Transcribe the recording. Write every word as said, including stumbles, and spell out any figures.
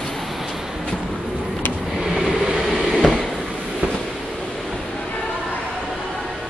(no speech)